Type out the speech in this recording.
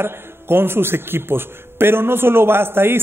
Con sus equipos. Pero no solo va hasta ahí.